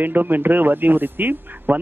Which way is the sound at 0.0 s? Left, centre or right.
Right.